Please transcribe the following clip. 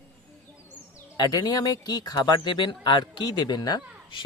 অ্যাডেনিয়ামে কি খাবার দেবেন আর কি দেবেন না।